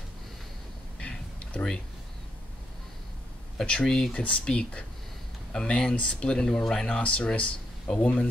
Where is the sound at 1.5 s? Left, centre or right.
Left.